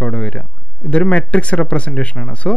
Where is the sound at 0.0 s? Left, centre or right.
Left.